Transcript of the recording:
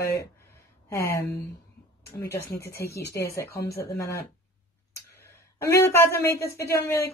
And we just need to take each day as it comes at the minute. I'm really glad I made this video. I'm really